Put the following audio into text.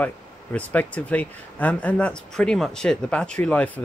respectively, and that's pretty much it. The battery life of